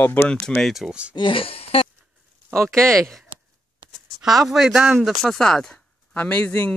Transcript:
Burnt tomatoes. Yeah. Okay. Halfway down the facade. Amazing.